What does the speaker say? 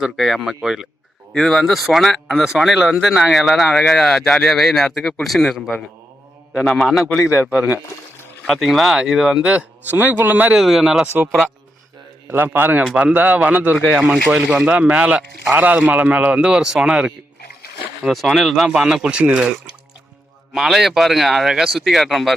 துர்க்கை அம்மன் கோயில். இது வந்து சொனை. அந்த சொனையில் வந்து நாங்கள் எல்லோரும் அழகாக ஜாலியாக வெயில் நேரத்துக்கு குளிச்சுன்னு இருக்கோம் பாருங்க. இதை நம்ம அண்ணன் குளிக்கிறாரு பாருங்க, பார்த்தீங்களா? இது வந்து சுமை புல்லு மாதிரி இது நல்லா சூப்பராக எல்லாம் பாருங்கள். வந்தால் வனதுர்க்கை அம்மன் கோயிலுக்கு வந்தால் மேலே ஆறாவது மலை மேலே வந்து ஒரு சொனை இருக்குது. அந்த சொனையில் தான் இப்போ அண்ணன் குளிச்சுன்னு இருக்காரு. மலையை பாருங்கள், அழகாக சுற்றி காட்டுறேன் பாருங்க.